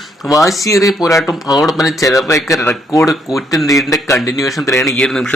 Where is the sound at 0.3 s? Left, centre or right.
Left.